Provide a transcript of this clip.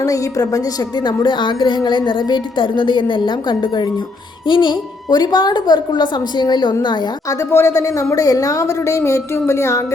ഈ പ്രപഞ്ചശക്തി നമ്മുടെ ആഗ്രഹങ്ങളെ നിറവേറ്റി തരുന്നത് എന്നെല്ലാം കണ്ടു കഴിഞ്ഞു. ഇനി ഒരുപാട് പേർക്കുള്ള സംശയങ്ങളിൽ ഒന്നായ, അതുപോലെ തന്നെ നമ്മുടെ എല്ലാവരുടെയും ഏറ്റവും വലിയ